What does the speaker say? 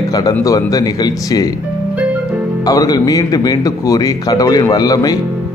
கடந்து வந்த நிகழ்ச்சியை அவர்கள் மீண்டும் மீண்டும் கூறி கடவுளின் வல்லமை.